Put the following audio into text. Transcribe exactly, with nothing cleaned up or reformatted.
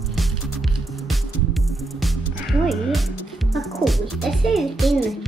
Oj, vad coolt det ser ut inuti.